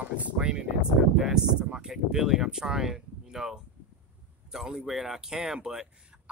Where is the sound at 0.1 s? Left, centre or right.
Right.